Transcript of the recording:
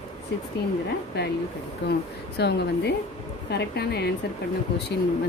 16ங்கிற value கிடைக்கும். So அவங்க வந்து கரெக்டான ஆன்சர் பண்ண கொஷின்.